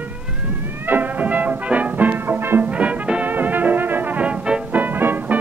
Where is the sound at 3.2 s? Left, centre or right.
Right.